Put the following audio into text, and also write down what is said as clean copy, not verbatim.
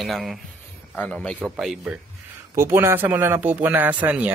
Ng ano, microfiber. Pupunasan mo lang na pupunasan yan.